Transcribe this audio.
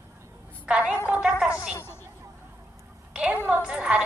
金子隆、剣持春。